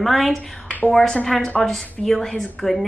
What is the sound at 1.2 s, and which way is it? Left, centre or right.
Speech, centre.